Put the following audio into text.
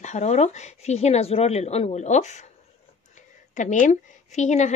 الحرارة. في هنا زرار لل on وال off، تمام. في هنا.